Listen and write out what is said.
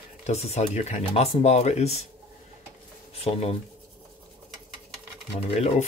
Dass es halt hier keine Massenware ist, sondern manuell.